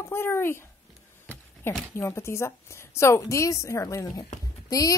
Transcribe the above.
Glittery. Here, you want to put these up? So these, here, leave them here.